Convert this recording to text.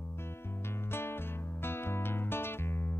(no speech)